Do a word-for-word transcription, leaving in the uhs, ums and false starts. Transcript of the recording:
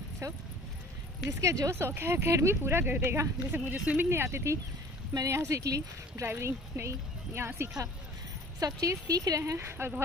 सब जिसके जो शौक है अकेडमी पूरा कर देगा। जैसे मुझे स्विमिंग नहीं आती थी, मैंने यहाँ सीख ली, ड्राइविंग नहीं यहाँ सीखा, सब चीज़ सीख रहे हैं और बहुत।